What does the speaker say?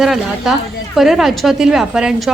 बाजाराला आता परराज्यातील व्यापाऱ्यांच्या.